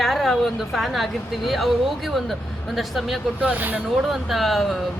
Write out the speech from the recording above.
ಯಾರ ಒಂದು ಫ್ಯಾನ್ ಆಗಿರ್ತೀವಿ, ಅವ್ರು ಹೋಗಿ ಒಂದಷ್ಟು ಸಮಯ ಕೊಟ್ಟು ಅದನ್ನು ನೋಡುವಂಥ.